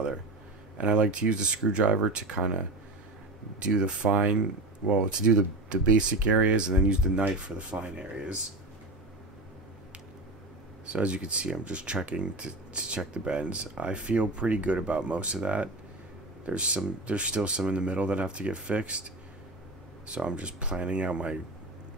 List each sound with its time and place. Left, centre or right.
0.7 s speech: right
7.7 s speech: centre
10.9 s speech: right